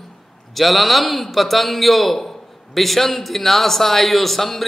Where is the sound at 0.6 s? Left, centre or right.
Centre.